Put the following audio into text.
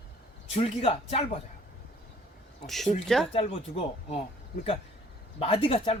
줄기가 짧아져요. 진짜? 줄기가 짧아지고, 그러니까 마디가 짧아.